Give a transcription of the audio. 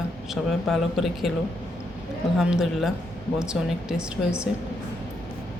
সবাই ভালো করে খেলো, আলহামদুলিল্লাহ, বলছে অনেক টেস্ট হয়েছে।